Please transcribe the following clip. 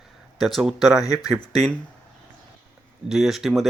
त्याचं उत्तर आहे 15. जीएसटीमध्ये.